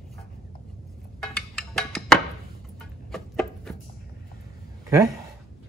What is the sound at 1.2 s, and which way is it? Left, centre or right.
Music, centre.